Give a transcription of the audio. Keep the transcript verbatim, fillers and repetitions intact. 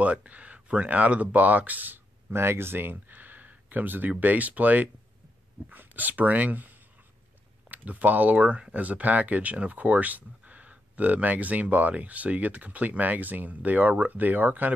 But for an out-of-the-box magazine, comes with your base plate, spring, the follower as a package, and of course the magazine body. So you get the complete magazine. They are they are kind of